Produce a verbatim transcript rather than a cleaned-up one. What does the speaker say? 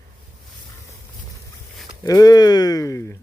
เออ.